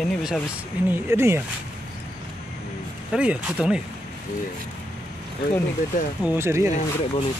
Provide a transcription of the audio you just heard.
Ini bisa habis ini ya. Tadi ya, hitung nih. Iya. Oh, itu beda. Oh, serius ya? Anggrek boneka.